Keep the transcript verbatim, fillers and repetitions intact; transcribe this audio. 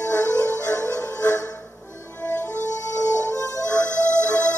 (no speech)